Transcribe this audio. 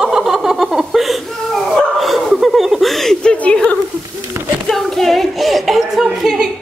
Did you? It's okay. It's okay.